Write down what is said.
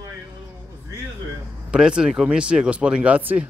Predsjednik komisije, gospodin Gaci.